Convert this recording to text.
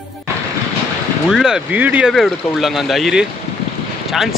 உள்ள வீடியோவே எடுக்க உள்ளங்க அந்த ஐயரு. சான்ஸ்.